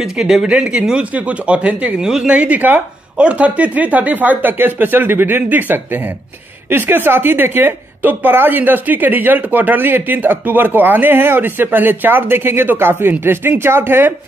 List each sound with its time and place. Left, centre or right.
0.0 s speech: centre
2.0 s speech: centre
2.3 s a woman's voice: right